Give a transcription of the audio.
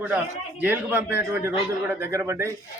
కూడా జైలుకు పంపేటువంటి రోజులు కూడా దగ్గర పడ్డాయి.